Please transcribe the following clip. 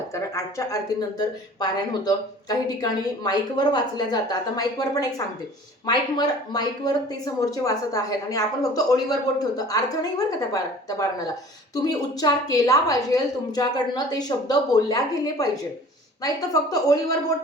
कारण आजच्या आरतीनंतर पारायण होतं. काही ठिकाणी माईकवर वाचल्या जातं. आता माईकवर पण एक सांगते, माईकवर ते समोरचे वाचत आहेत आणि आपण फक्त ओळीवर बोट ठेवतो, अर्थ नाही बरं का त्या पारायणाला. तुम्ही उच्चार केला पाहिजे, तुमच्याकडनं ते शब्द बोलल्या गेले पाहिजे, नाही तर फक्त ओळीवर बोट.